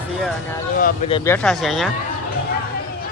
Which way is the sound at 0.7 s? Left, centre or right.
Left.